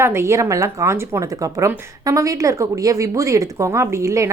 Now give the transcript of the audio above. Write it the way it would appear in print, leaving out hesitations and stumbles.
அந்த ஈரமெல்லாம் காஞ்சி போனதுக்கப்புறம் நம்ம வீட்டில் இருக்கக்கூடிய விபூதி எடுத்துக்கோங்க. அப்படி இல்லைன்னா